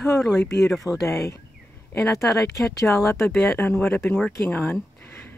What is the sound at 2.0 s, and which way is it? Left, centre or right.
Speech, left.